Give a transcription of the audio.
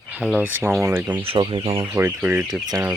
Hello, আসসালামু আলাইকুম। শখের খামার ফরিদপুর ইউটিউব চ্যানেল।